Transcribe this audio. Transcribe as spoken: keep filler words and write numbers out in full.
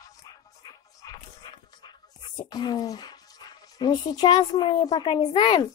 Но сейчас мы пока не знаем.